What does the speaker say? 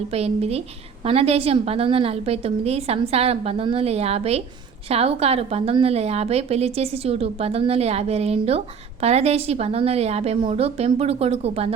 1948, మనదేశం 1949, సంసారం 1950, షావుకారు 1950, పెళ్లి చేసి చూడు 1952, పరదేశి 1953, పెంపుడు కొడుకు.